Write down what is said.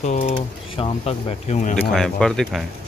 तो शाम तक बैठे हुए हैं। दिखाएं, पर दिखाएं।